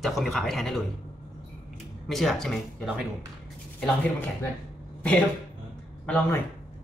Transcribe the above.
จับความผิวขาวให้แทนได้เลย ไม่เชื่อใช่ไหมเดี๋ยวลองให้ดู เดี๋ยวลองให้ดูบนแขนเพื่อนเปม มาลองหน่อย